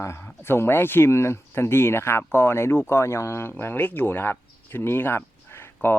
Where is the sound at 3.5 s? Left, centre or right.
Left.